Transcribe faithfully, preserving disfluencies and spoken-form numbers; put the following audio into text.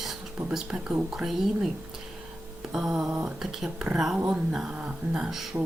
Служба безпеки України е, таке право на нашу.